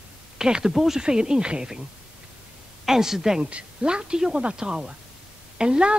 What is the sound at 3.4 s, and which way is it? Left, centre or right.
Speech, right.